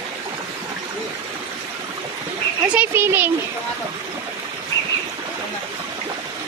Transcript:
Unsay feeling?